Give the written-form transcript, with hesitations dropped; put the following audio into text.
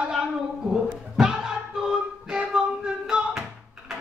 말아놓고 나라 돈 빼먹는 놈.